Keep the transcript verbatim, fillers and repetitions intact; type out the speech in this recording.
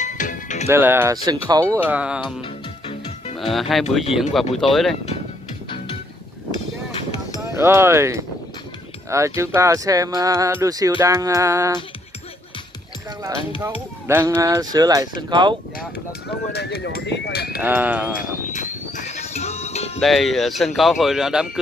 Đây là sân khấu uh, uh, hai buổi diễn vào buổi tối đây. Rồi à, chúng ta xem uh, Đu Siêu đang uh, đang làm sân khấu, đang uh, sửa lại sân khấu. Dạ, là sân khấu ngoài này nhỏ nhỏ tí thôi ạ. À, đây sân khấu hồi đám cưới.